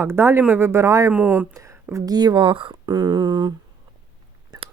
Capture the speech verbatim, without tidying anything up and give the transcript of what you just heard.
Так, далі ми вибираємо в гівах.